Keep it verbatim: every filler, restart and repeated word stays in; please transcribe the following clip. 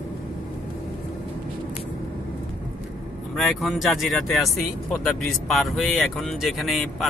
আমরা এখন জাজিরাতে আছি, পদ্মা ব্রিজ পার হয়ে এখন যেখানে পার।